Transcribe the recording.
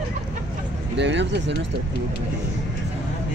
Deberíamos hacer nuestro club, güey.